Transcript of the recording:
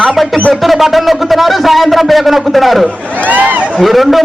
కాబట్టి పొద్దున బటన్ నొక్కుతున్నారు, సాయంత్రం పీక నొక్కుతున్నారు. ఈ రెండు.